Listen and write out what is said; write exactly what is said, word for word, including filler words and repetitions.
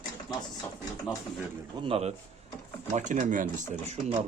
Nasıl satılır, nasıl verilir? Bunları makine mühendisleri, şunlar.